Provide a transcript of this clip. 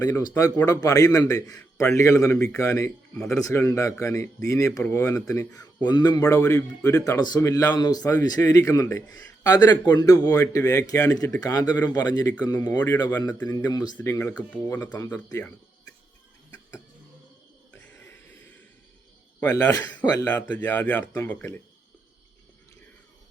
പറഞ്ഞിട്ട് ഉസ്താദ് കൂടെ പറയുന്നുണ്ട്, പള്ളികൾ നിർമ്മിക്കാൻ, മദ്രസകൾ ഉണ്ടാക്കാൻ, ദീനീ പ്രബോധനത്തിന് ഒന്നും ഇവിടെ ഒരു തടസ്സമില്ല എന്ന് ഉസ്താദ് വിശദീകരിക്കുന്നുണ്ട്. അതിനെ കൊണ്ടുപോയിട്ട് വ്യാഖ്യാനിച്ചിട്ട് കാന്തപുരം പറഞ്ഞിരിക്കുന്നു, മോഡിയുടെ ഭരണത്തിന് ഇന്ത്യൻ മുസ്ലിങ്ങൾക്ക് പൂർണ്ണ സംതൃപ്തിയാണ്. വല്ലാത്ത ജാതി അർത്ഥം വെക്കൽ.